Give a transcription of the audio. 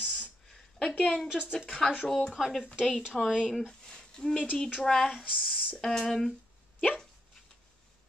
Again, just a casual kind of daytime midi dress. Yeah.